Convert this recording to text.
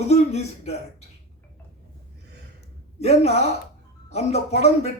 புது music director. ஏன்னா அந்த படம்.